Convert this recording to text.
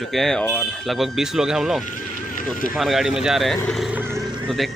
चुके हैं और लगभग 20 लोग हैं हम लोग, तो तूफान गाड़ी में जा रहे हैं। तो देखते।